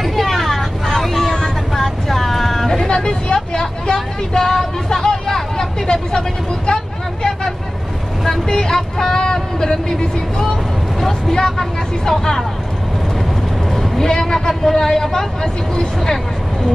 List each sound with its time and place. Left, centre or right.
0.0 s vehicle: centre
1.2 s vehicle: left
1.8 s vehicle: centre
2.9 s a sound: left
8.5 s vehicle: left
11.2 s speech: centre
13.9 s a sound: centre
14.5 s speech: centre